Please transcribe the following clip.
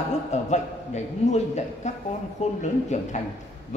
Ước ở vậy để nuôi dạy các con khôn lớn trưởng thành.